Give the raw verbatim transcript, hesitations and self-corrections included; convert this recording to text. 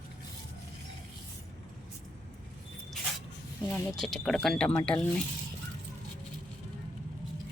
ఇవన్నీ చెట్టు కూడా కొన్ని టమాటాలు ఉన్నాయి.